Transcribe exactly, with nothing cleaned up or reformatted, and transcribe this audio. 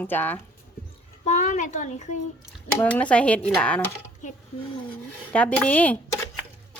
จ๋า ป้าแม่ตัวนี้คือ เบิ่งนะใส่เห็ดอีหลานะ เห็ดหูหนู จับดี